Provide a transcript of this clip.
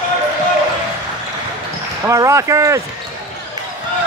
Come on, Rockers!